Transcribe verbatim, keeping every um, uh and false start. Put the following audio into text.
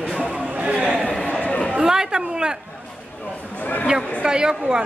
Laita mulle joku, tai joku.